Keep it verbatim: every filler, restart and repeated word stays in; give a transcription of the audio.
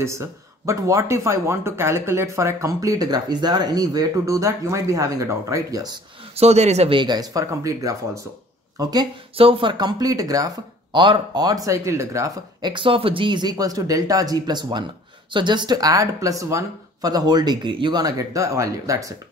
This. But what if I want to calculate for a complete graph? Is there any way to do that? You might be having a doubt, right? Yes. So there is a way, guys, for complete graph also. Okay. So for complete graph or odd cycled graph, x of g is equals to delta g plus one. So just to add plus one for the whole degree, you're gonna get the value. That's it.